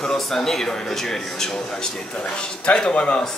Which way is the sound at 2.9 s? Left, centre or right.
Left.